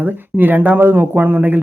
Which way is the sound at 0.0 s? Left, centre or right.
Right.